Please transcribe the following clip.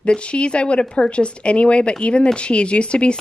The cheese I would have purchased anyway, but even the cheese used to be